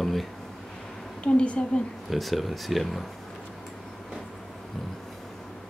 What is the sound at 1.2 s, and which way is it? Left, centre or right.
Speech, left.